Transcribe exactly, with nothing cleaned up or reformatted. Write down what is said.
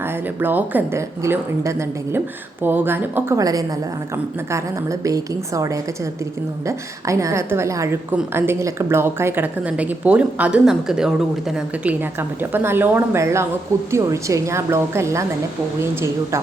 അതിൽ ബ്ലോക്ക് എന്തെങ്കിലും ഉണ്ടെന്നുണ്ടെങ്കിലും പോകാനും ഒക്കെ വളരെ നല്ലതാണ്. കാരണം നമ്മൾ ബേക്കിംഗ് സോഡയൊക്കെ ചേർത്തിരിക്കുന്നതുകൊണ്ട് അതിനകത്ത് വല്ല അഴുക്കും എന്തെങ്കിലുമൊക്കെ ബ്ലോക്കായി കിടക്കുന്നുണ്ടെങ്കിൽ പോലും അതും നമുക്ക് ഇതോടുകൂടി തന്നെ നമുക്ക് ക്ലീൻ ആക്കാൻ പറ്റും. അപ്പോൾ നല്ലോണം വെള്ളം അങ്ങ് കുത്തി ഒഴിച്ച് കഴിഞ്ഞാൽ ആ ബ്ലോക്കെല്ലാം തന്നെ പോവുകയും ചെയ്യും കേട്ടോ.